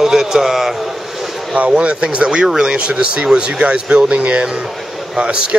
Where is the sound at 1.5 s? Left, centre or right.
Right.